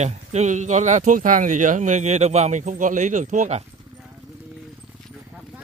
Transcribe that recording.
Chứ có ra thuốc thang gì chứ? Người đồng bào mình không có lấy được thuốc à?